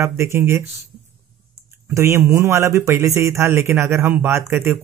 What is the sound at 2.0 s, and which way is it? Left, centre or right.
Speech, right.